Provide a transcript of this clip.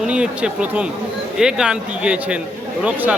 উনি হচ্ছে প্রথম এ গানটি গেয়েছেন রোকসা।